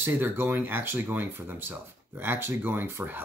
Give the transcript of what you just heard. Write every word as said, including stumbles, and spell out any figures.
Say they're going, actually going for themselves. They're actually going for help.